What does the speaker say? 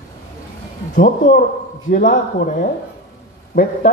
ᱡᱷᱚᱛᱚ ᱡᱮᱞᱟ ᱠᱚᱨᱮ ᱢᱤᱫᱴᱟᱝ᱾